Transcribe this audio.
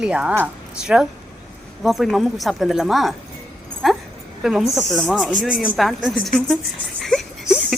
இல்லையா ஸ்ரவ், வா போய் மம்மு சாப்பிட்டு வந்துடலாமா? ஆ, போய் மம்மு சாப்பிடலாமா? ஐயோ, என் பேண்ட்ல.